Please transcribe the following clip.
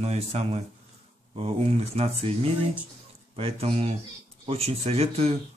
Одной из самых умных наций в мире. Поэтому очень советую.